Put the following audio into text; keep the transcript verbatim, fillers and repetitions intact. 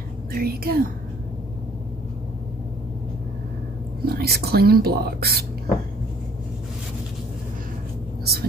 There you go. Nice clean blocks. This one.